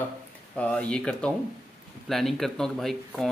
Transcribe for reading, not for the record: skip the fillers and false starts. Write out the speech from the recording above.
ये करता हूँ, प्लानिंग करता हूँ कि भाई कौन।